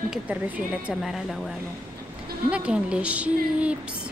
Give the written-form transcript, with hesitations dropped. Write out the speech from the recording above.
ما كضربي فيه لا تماره لا والو. هنا كاين les chips.